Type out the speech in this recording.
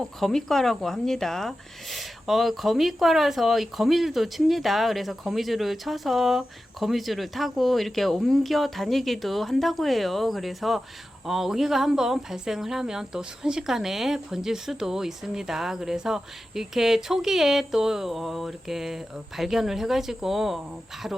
거미과라고 합니다. 거미과라서 이 거미줄도 칩니다. 그래서 거미줄을 쳐서 거미줄을 타고 이렇게 옮겨 다니기도 한다고 해요. 그래서 응애가 한번 발생을 하면 또 순식간에 번질 수도 있습니다. 그래서 이렇게 초기에 또 이렇게 발견을 해가지고 바로.